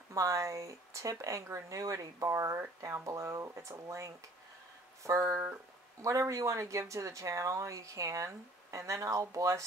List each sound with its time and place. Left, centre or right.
0.1 s speech: right